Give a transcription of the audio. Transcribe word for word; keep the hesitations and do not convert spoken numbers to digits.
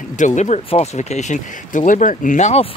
Deliberate falsification, deliberate